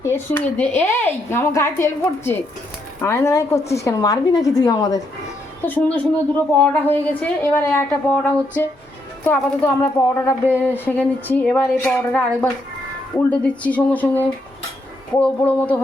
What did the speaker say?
এর সঙ্গে দে, এই আমার গায়ে তেল পড়ছে, আয় দাঁড়ায় করছিস কেন, মারবি নাকি তুই আমাদের? তো সুন্দর সুন্দর দুটো পরোটা হয়ে গেছে। এবারে একটা পরোটা হচ্ছে। তো আপাতত আমরা পরোটাটা সেঁকে নিচ্ছি। এবার এই পরোটাটা আরেকবার উল্টে দিচ্ছি, সঙ্গে সঙ্গে পোড়ো পোড়ো মতো।